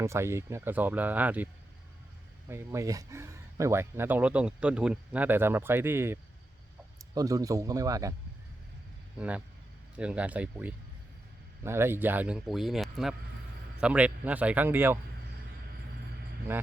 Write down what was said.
ใส่อีกนะกระสอบละ50ไม่ไหวนะต้องลดต้นทุนนะแต่สำหรับใครที่ ต้นทุนสูงก็ไม่ว่ากัน นะเรื่องการใส่ปุ๋ย นะและอีกอย่างหนึ่งปุ๋ยเนี่ยนะ สำเร็จนะใส่ครั้งเดียว นะ